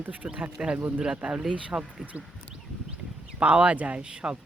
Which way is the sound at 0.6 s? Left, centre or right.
Centre.